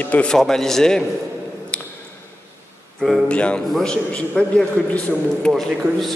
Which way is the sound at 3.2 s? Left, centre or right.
Centre.